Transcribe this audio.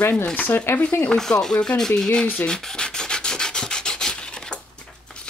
Remnants. So everything that we've got, we're going to be using.